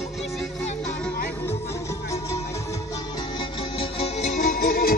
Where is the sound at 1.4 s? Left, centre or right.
Centre.